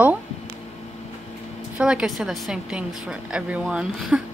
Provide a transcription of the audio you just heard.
I feel like I say the same things for everyone.